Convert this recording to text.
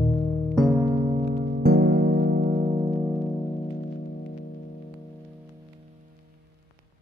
(no speech)